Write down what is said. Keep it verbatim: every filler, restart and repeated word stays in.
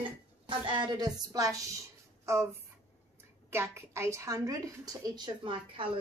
I've added a splash of G A C eight hundred to each of my colours.